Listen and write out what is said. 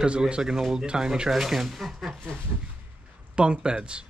Because it looks like an old-timey trash can. Bunk beds.